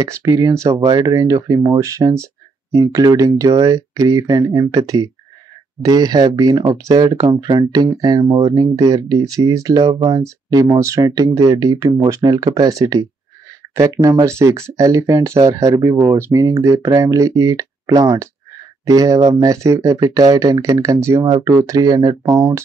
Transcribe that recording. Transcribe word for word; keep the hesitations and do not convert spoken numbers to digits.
Experience a wide range of emotions, including joy, grief, and empathy. They have been observed confronting and mourning their deceased loved ones, demonstrating their deep emotional capacity. Fact number six. Elephants are herbivores, meaning they primarily eat plants. They have a massive appetite and can consume up to three hundred pounds.